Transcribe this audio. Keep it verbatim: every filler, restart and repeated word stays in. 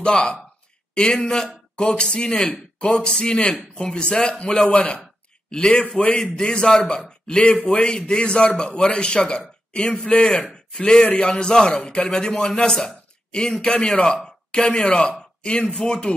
ضفدعة. Une coccinelle، coccinelle خنفساء ملونة. Les feuilles des arbres، les feuilles des arbres ورق الشجر. Une fleur، fleur يعني زهرة والكلمة دي مؤنثة. Une caméra، caméra. Une photo.